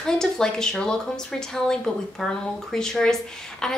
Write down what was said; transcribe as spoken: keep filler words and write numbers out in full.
Kind of like a Sherlock Holmes retelling, but with paranormal creatures, and I